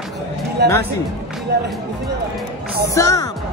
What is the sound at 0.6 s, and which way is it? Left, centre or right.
Speech, right.